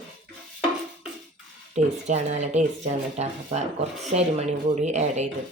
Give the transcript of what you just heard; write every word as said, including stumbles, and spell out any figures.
ടേസ്റ്റാണ്, നല്ല ടേസ്റ്റാണ് കേട്ടോ. അപ്പോൾ കുറച്ച് അരിമണിയും കൂടി ആഡ് ചെയ്തിട്ട്.